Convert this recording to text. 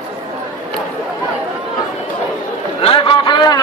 Lewa wolna.